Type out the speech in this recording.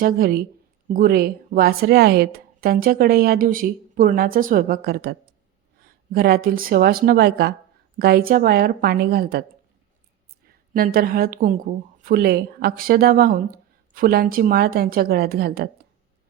घरी गुरे वासरे आहेत त्यांच्याकडे ह्या दिवशी पुरणाचा स्वयंपाक करतात. घरातील सवाष्ण बायका गाईच्या पायावर पाणी घालतात. नंतर हळद कुंकू, फुले, अक्षदा वाहून फुलांची माळ त्यांच्या गळ्यात घालतात.